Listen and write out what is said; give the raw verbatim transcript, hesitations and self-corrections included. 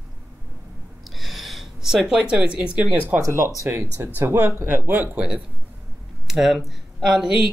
So Plato is, is giving us quite a lot to, to, to work, uh, work with, um, and he